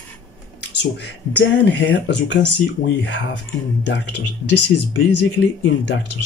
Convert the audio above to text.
So then here, as you can see, we have inductors. This is basically inductor.